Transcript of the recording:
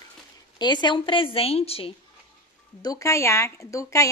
Esse é um presente do Caiaque.